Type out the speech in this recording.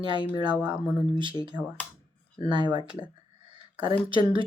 न्याय मिळावा म्हणून विषय घ्यावा नाही वाटलं, कारण चंदू.